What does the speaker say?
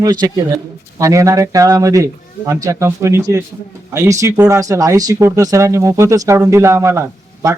शक्य झालं. आणि येणाऱ्या काळामध्ये आमच्या कंपनीचे IC code असेल, IC code तर सरांनी मोफतच काढून दिला आम्हाला.